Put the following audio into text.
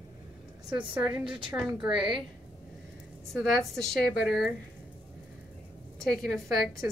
So it's starting to turn gray. So that's the shea butter taking effect.